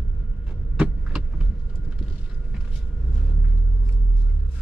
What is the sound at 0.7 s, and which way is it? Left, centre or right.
Vehicle, centre.